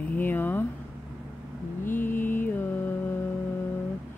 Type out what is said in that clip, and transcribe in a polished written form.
Here. Yeah.